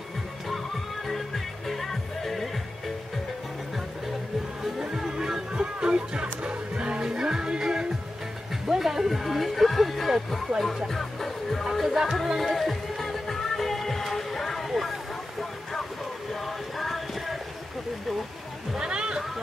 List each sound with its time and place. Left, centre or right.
1.7 s music: centre
4.7 s music: centre
5.5 s music: right
7.1 s music: centre
8.6 s speech: centre
10.9 s music: centre
11.7 s speech: centre
12.4 s music: centre
14.7 s speech: centre
16.4 s a sound: centre
18.8 s a sound: right